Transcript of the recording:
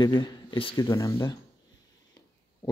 Bir eski dönemde.